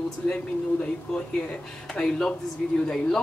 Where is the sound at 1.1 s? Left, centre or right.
Centre.